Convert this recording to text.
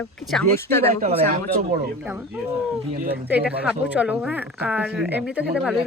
কি চামচটা দেখো, কি চামচ কেমন। তো এটা খাবো চলো, হ্যাঁ। আর এমনি তো খেতে ভালোই।